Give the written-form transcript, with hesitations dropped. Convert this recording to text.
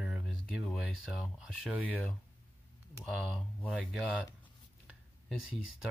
Of his giveaway, so I'll show you what I got. This he started.